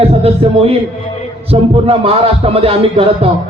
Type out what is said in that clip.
सदस्य मोहीम संपूर्ण महाराष्ट्रामध्ये आम्ही करत आहोत.